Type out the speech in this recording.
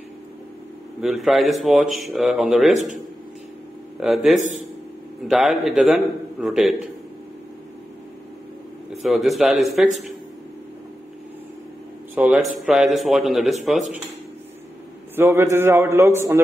We will try this watch on the wrist. This dial, it doesn't rotate. So this dial is fixed. So let's try this watch on the wrist first. So this is how it looks on the